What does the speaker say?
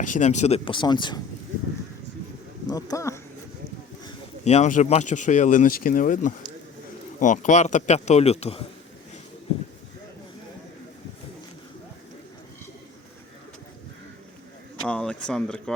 Йдемо сюди по сонцю. Ну та. Я вже бачу, що ялиночки не видно. О, кварта 5 лютого. А, Олександр.